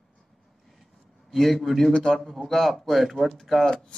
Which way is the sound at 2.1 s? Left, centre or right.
Centre.